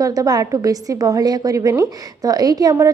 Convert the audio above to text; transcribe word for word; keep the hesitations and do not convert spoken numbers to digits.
କରିଦେବା, ଆଠୁ ବେଶୀ ବହଳିଆ କରିବେନି। ତ ଏଇଠି ଆମର।